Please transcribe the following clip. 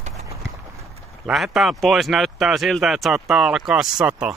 Lähdetään pois, näyttää siltä, että saattaa alkaa sataa.